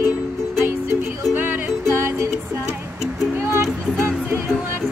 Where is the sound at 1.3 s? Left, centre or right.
Right.